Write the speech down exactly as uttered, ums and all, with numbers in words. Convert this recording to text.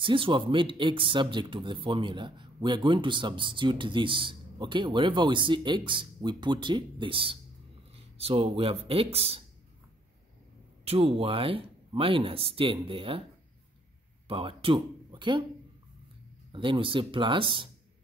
Since we have made x subject of the formula, we are going to substitute this. Okay, wherever we see x, we put this. So we have x, two y minus ten there, power two, okay? And then we say plus.